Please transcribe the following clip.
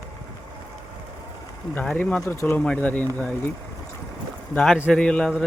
ದಾರಿ ಮಾತ್ರ ಚಲೋ ಮಾಡಿದ್ದಾರೆ. ಏನಾರ ಆಗಲಿ, ದಾರಿ ಸರಿ ಇಲ್ಲ ಅಂದ್ರೆ.